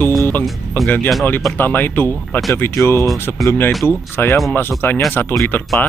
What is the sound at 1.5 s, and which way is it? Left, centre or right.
Speech, left.